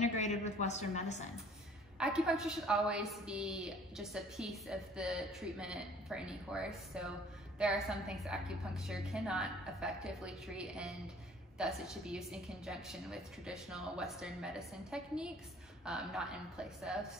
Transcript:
Integrated with Western medicine? Acupuncture should always be just a piece of the treatment for any horse. So there are some things acupuncture cannot effectively treat, and thus it should be used in conjunction with traditional Western medicine techniques, not in place of.